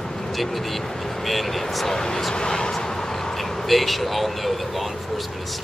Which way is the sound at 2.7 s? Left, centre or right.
Centre.